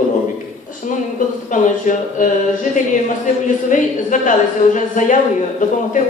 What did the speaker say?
Економіки. Шановний Микола Степановичу, жителі масиву Лісовий зверталися вже з заявою допомогти.